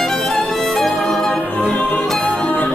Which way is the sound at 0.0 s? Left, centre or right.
Centre.